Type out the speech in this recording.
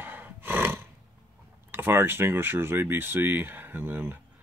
Fire extinguishers, ABC, and then